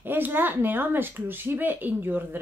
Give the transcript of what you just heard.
Es la Neom Exclusive in Your.